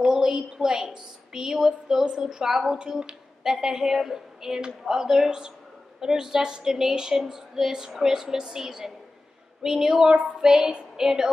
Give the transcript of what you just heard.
Holy place. Be with those who travel to Bethlehem and others destinations this Christmas season. Renew our faith and